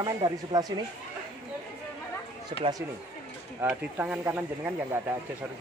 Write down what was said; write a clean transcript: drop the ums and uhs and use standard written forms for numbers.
Dari sebelah sini. Sebelah sini. Di tangan kanan jenengan yang nggak ada aksesoris.